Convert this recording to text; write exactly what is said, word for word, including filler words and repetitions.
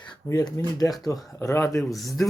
Ну, як мені дехто радив, здвинути.